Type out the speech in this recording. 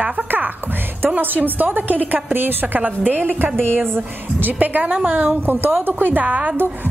Caco. Então nós tínhamos todo aquele capricho, aquela delicadeza de pegar na mão, com todo cuidado,